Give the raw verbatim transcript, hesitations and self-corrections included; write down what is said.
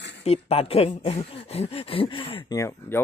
ปิดปาดเครื่อง เนี่ยเดี๋ยว